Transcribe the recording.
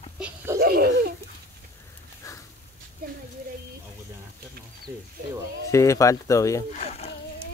Sí, falta todavía.